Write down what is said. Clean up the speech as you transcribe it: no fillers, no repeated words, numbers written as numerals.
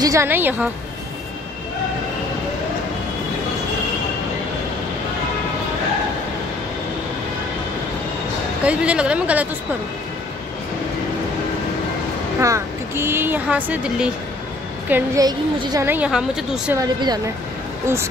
मुझे जाना है यहाँ। कहीं मुझे लग रहा है मैं गलत उस पर हूँ। हाँ, क्योंकि यहाँ से दिल्ली कैंट जाएगी, मुझे जाना है यहाँ, मुझे दूसरे वाले पे जाना है उस।